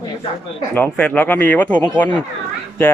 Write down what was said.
ลองเสร็จแล้วก็มีวัตถุมงคลแจ